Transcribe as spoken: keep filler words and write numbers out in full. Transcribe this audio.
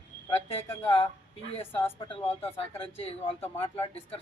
ప్రత్యేకంగా PS hospital వాళ్ళతో సహకరించి, వాళ్ళతో మాట్లాడి డిస్కస్.